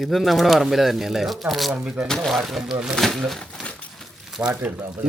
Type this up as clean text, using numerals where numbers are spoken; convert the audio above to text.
ഇത് നമ്മുടെ പറമ്പിലെ തന്നെയല്ലേ? നമ്മുടെ പറമ്പിൽ തന്നെ വാട്ടി നമ്മൾ തന്നെ വീട്ടിൽ വാട്ടിയെടുത്താൽ.